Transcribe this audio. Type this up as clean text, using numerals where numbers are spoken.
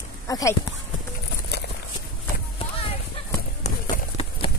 Okay.